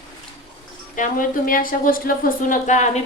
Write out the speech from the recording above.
त्यामुळे तुम्ही अशा गोष्टीला फसू नका. आम्ही.